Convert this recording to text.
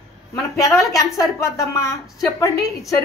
మన పెదవులకి ఎంత సరిపోద్దమ్మా చెప్పండి? ఇది.